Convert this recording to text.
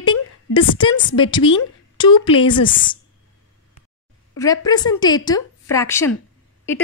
Distance between two places. Representative fraction. It